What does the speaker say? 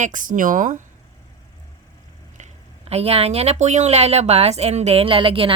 Next nyo. Ayan, yan na po yung lalabas and then lalagyan.